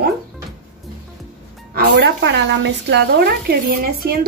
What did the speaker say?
Ahora para la mezcladora, que viene siendo